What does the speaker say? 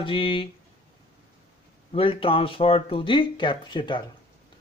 Energy will transfer to the capacitor.